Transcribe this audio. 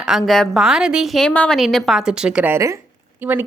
அங்கே பாரதி ஹேமாவை நின்று பார்த்துட்டு இருக்கிறாரு. இவனுக்கு.